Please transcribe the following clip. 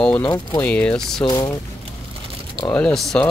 Não conheço. Olha só.